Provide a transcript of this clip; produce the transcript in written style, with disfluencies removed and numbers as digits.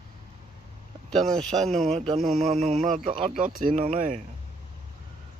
Cho nên sai nó cho nó cho gì nó này.